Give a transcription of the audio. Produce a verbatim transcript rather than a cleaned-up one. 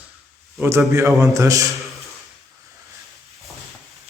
O da bir avantaj.